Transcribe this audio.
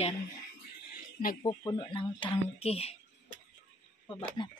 Yan. Nagpupuno ng tangke. Baba na.